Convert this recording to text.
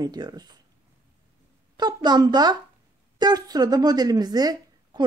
Ediyoruz. Toplamda 4 sırada modelimizi